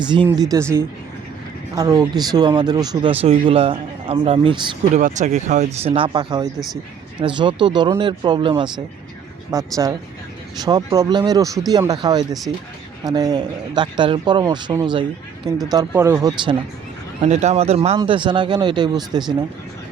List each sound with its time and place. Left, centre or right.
0.1 s speech: centre
17.2 s speech: right